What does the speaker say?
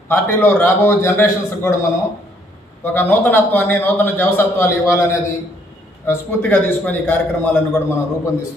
పార్టీలో రాబో జనరేషన్స్ కూడా మనం ఒక నూతనత్వాన్ని, నూతన జవసత్వాలు ఇవ్వాలనేది స్ఫూర్తిగా తీసుకొని ఈ కార్యక్రమాలను కూడా మనం రూపొందిస్తున్నాం.